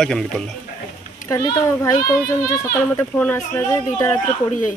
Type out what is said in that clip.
କେମିତି ପଡ଼ିଲା? କାଲି ତ ଭାଇ କହୁଛନ୍ତି ଯେ ସକାଳେ ମୋତେ ଫୋନ୍ ଆସିଲା ଯେ 2ଟା ରାତିରେ ପଡ଼ିଯାଇଛି।